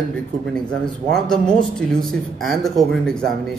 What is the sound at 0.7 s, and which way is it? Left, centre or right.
Speech, centre.